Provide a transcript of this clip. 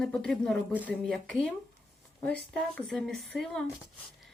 Не потрібно робити м'яким. Ось так, замісила.